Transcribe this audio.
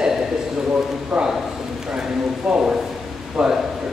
That this is a work in progress and we're trying to move forward, but for